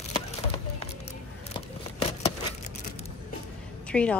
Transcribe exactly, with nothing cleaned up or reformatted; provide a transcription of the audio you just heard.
three dollars.